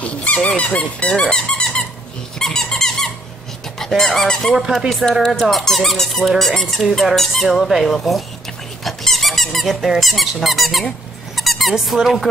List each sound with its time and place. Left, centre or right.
0.0 s speech: left
2.3 s squeak: centre
3.8 s speech: centre
7.9 s speech: centre
8.8 s squeak: centre
11.7 s speech: centre